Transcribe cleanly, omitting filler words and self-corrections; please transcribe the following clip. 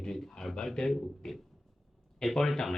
হারবার্টের উক্তি। এরপর এটা আমরা।